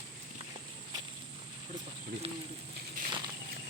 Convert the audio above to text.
ಹೊಡಿ.